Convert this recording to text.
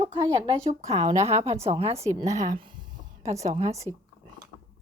ลูกค้าอยากได้ชุบขาวนะคะ1,250นะคะ1,250